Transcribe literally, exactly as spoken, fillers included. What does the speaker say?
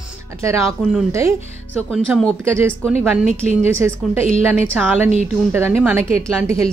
అట్లా రాకుండా ఉంటాయి. సో కొంచెం ఓపిక చేసుకొని ఇవన్నీ క్లీన్ చేసేసుకుంటే ఇల్లు అనేది చాలా నీట్గా ఉంటుందండి. మనకి ఎట్లాంటి హెల్త్.